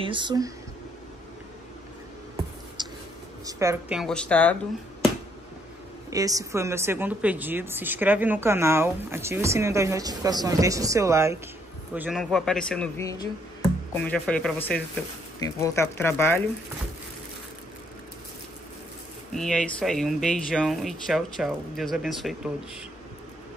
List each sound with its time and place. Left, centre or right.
0.0 s a woman's voice: centre
2.8 s writing: centre
3.4 s speech: centre
6.0 s a woman's voice: centre
19.3 s speech: centre